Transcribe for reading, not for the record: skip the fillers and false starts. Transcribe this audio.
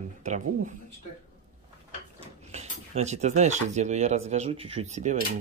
Траву. Значит, ты знаешь, что сделаю? Я развяжу чуть-чуть себе возьму.